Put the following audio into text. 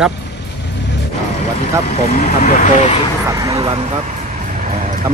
ครับ สวัสดีครับผมพันตำรวจโทสุทธิศักดิ์มณีวันครับ ตำ